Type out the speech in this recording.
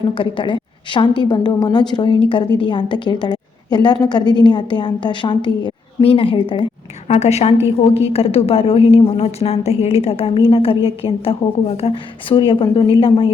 ಕರೀತಾಳೆ. ಶಾಂತಿ ಬಂದು ಮನೋಜ್ ರೋಹಿಣಿ ಕರೆದಿದೀಯಾ ಅಂತ ಕೇಳ್ತಾಳೆ. ಎಲ್ಲರನ್ನೂ ಕರೆದಿದ್ದೀನಿ ಅತ್ತೆ ಅಂತ ಶಾಂತಿ ಮೀನಾ ಹೇಳ್ತಾಳೆ. ಆಗ ಶಾಂತಿ ಹೋಗಿ ಕರೆದು ಬಾ ರೋಹಿಣಿ ಮನೋಜ್ನ ಅಂತ ಹೇಳಿದಾಗ ಮೀನಾ ಕರಿಯೋಕ್ಕೆ ಅಂತ ಹೋಗುವಾಗ ಸೂರ್ಯ ಬಂದು ನಿಲ್ಲಮ್ಮ.